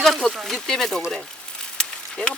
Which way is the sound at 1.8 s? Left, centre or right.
Centre.